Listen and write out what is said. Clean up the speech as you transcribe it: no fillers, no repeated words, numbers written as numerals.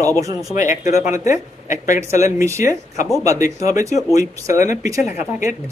অবশ্যই সবসময় 1 লিটার পানিতে এক প্যাকেট স্যালাইন মিশিয়ে খাবো, বা দেখতে হবে যে ওই স্যালাইনের পিছে লেখা থাকে।